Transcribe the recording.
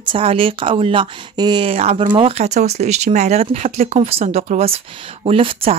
التعاليق او لا عبر مواقع التواصل الاجتماعي اللي غادي نحط لكم في صندوق الوصف ولا في التعليق.